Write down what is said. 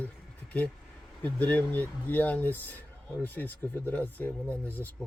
Такі підривні діяльність Російської Федерації, вона не заспокоїть.